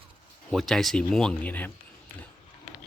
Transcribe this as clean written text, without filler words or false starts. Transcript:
หัวใจสีม่วงอย่างนี้นะครับ